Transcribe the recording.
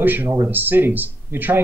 Over the cities. You try.